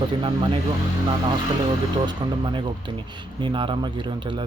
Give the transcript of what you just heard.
ನಾನು ಹಾಸ್ಪಿಟ್ಲಿಗೆ ಹೋಗಿ ತೋರಿಸ್ಕೊಂಡು ಮನೆಗೆ ಹೋಗ್ತೀನಿ, ನೀನು ಆರಾಮಾಗಿರು ಅಂತೆಲ್ಲ.